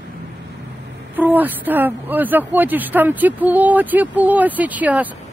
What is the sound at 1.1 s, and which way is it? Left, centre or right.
Speech, centre.